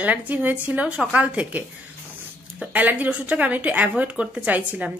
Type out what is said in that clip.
Allergy হয়েছিল সকাল থেকে, তো অ্যালার্জির ওষুধটাকে আমি একটু অ্যাভয়েড করতে চাইছিলাম।